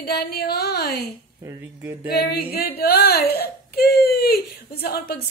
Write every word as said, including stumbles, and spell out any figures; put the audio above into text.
Danny, oy. Very good, Danny. Very good, oy. Okay. Unsaon pag